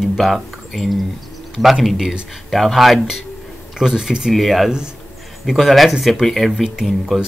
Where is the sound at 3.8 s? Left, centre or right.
Centre.